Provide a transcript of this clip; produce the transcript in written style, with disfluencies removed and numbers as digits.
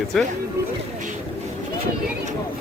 গেছে।